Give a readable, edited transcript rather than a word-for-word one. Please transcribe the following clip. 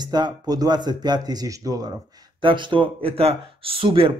Места по 25 тысяч долларов. Так что это супер.